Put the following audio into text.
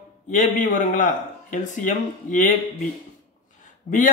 AB வருங்களா? LCM AB. B.